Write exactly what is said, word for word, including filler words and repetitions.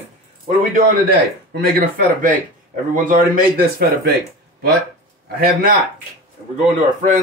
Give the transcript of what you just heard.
What are we doing today? We're making a feta bake. Everyone's already made this feta bake, but I have not. And we're going to our friends.